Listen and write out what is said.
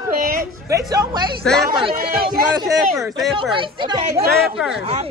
Pledge. Bitch, don't wait. Say it first. You gotta say it first. Say it first. Okay, say it first.